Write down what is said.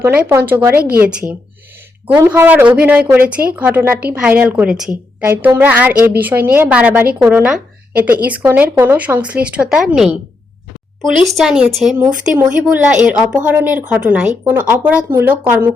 পঞ্চগড়ে গিয়েছি, গুম হওয়ার অভিনয় করেছি, ঘটনাটি ভাইরাল করেছি। তাই তোমরা আর এ বিষয় নিয়ে বাড়াবাড়ি করো না, এতে ইসকনের কোনো সংশ্লিষ্টতা নেই। পুলিশ জানিয়েছে, মুফতি মহিবুল্লাহ এর অপহরণের ঘটনায় কোনো অপরাধমূলক।